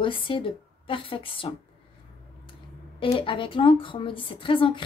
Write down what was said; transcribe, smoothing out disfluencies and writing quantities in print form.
Bossé de perfection. Et avec l'encre, on me dit c'est très encré.